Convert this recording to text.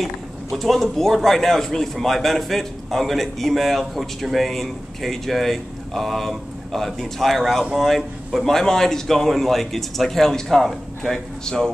What's on the board right now is really for my benefit. I'm going to email Coach Jermaine, KJ, the entire outline, but my mind is going like it's like Halley's Comet, okay? So.